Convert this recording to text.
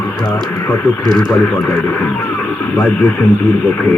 স্বচক্ষে রূপালী পর্দায় দেখুন। ভাইব্রেশন টুর পক্ষে।